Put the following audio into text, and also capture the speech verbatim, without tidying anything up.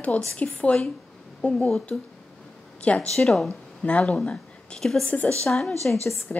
Todos que foi o Guto que atirou na Luna. O que que vocês acharam, gente? Escreve.